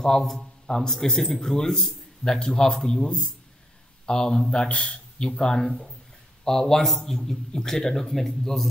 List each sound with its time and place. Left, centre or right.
0.0 s a man's voice: centre